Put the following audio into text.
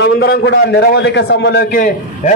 అందరం కూడా నిరవధిక సమ్మెలోకి.